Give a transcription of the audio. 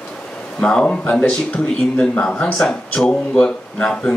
마음 반드시 둘이 있는 마음. 항상 좋은 것, 나쁜.